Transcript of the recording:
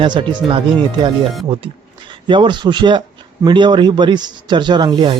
घेण्यासाठीच नागिन येथे आली होती. यावर सोशल मीडियावरही बरीच चर्चा रंगली आहे.